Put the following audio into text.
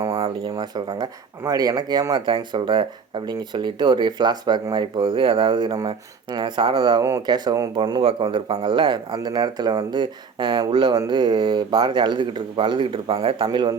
அப்படிங்கிற மாதிரி சொல்கிறாங்க. அம்மாடி எனக்கு ஏம்மா thanks சொல்கிற அப்படின்னு சொல்லிட்டு ஒரு ஃப்ளாஷ்பேக் மாதிரி போகுது. அதாவது நம்ம சாரதாவும் கேசவும் பொண்ணு பார்க்க வந்திருப்பாங்கல்ல, அந்த நேரத்தில் வந்து உள்ளே வந்து பாரதி அழுதுகிட்டு இருப்பாங்க. தமிழ் வந்து.